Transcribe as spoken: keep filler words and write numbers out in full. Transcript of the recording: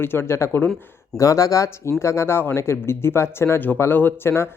পরিচর্যাটা করুন। গাঁদা গাছ, ইনকা গাঁদা অনেকের বৃদ্ধি পাচ্ছে না, ঝোপালো হচ্ছে না।